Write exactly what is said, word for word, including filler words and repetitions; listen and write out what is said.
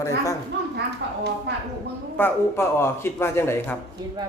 ได้ฟัง น้องถามป้าออกป้าอุเบิ่งดู ป้าอุป้าออคิดว่าจังไดครับ คิดว่า